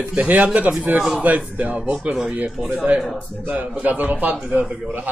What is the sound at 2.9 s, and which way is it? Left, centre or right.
Speech, right.